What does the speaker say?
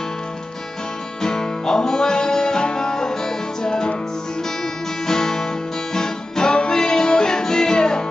On the way up I had doubts, hoping we'd be.